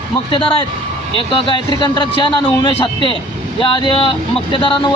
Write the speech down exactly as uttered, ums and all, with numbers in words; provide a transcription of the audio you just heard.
मक्तेदार आहेत, एक गायत्री कंस्ट्रक्शन आणि उमेश हत्ते या आधी मक्तेदारांवर.